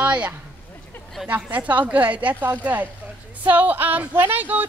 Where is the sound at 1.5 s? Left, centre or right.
Right.